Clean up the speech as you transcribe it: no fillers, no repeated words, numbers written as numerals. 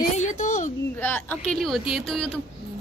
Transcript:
ये तो अकेली होती है तो ये तो।